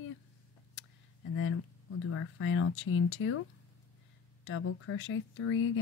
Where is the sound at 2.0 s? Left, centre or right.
Left.